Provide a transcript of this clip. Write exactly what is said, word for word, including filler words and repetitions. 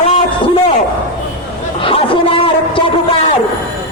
ছিল হাসিনার চাটুকার।